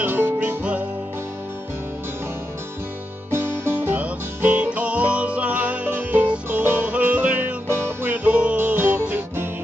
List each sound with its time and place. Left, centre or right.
0.0 s music: right
0.6 s music: centre
3.3 s music: right
4.0 s music: right
8.1 s music: right